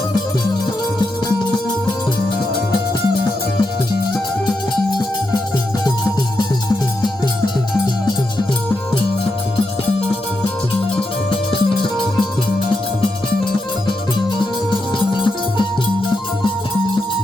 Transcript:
(no speech)